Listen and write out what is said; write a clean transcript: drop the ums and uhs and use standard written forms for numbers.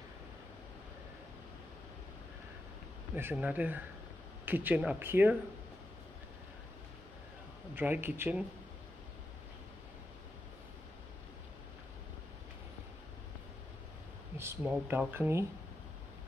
There's another kitchen up here, dry kitchen. A small balcony.